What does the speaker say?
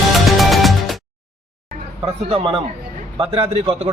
ప్రస్తుతం మనం భద్రాద్రి కొత్తగూడెం.